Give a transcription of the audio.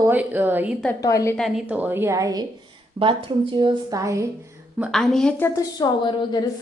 इथं टॉयलेट आणि तो हे आहे, बाथरूमची व्यवस्था आहे आणि ह्याच्यातच शॉवर वगैरे.